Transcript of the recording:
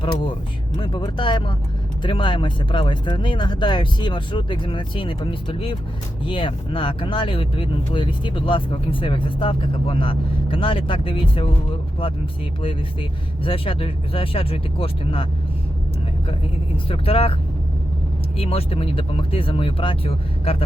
Праворуч. Ми повертаємо, тримаємося правої сторони. Нагадаю, всі маршрути екзаменаційні по місту Львів є на каналі, у відповідному плейлісті. Будь ласка, у кінцевих заставках або на каналі. Так, дивіться у вкладинці плейлісти. Заощаджуйте кошти на інструкторах і можете мені допомогти за мою працю. Карта.